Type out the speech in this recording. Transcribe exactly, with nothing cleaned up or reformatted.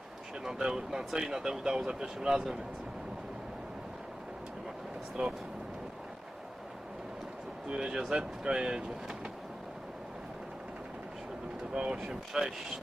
Się na D, na C i na D udało za pierwszym razem, więc nie ma katastrofy. Co tu jedzie? Z jedzie. siedem dwa osiem sześć.